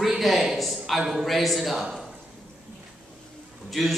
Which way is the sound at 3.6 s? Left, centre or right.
Centre.